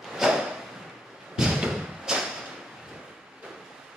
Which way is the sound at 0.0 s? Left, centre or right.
Centre.